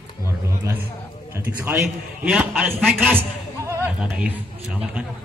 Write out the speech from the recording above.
Nomor 12. Cantik sekali. Ya, ada spike keras. Ternyata Daif selamatkan.